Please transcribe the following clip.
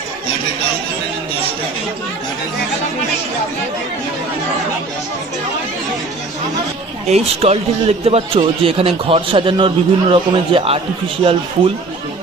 এই স্টলটিতে দেখতে পাচ্ছ যে এখানে ঘর সাজানোর বিভিন্ন রকমের যে আর্টিফিশিয়াল ফুল।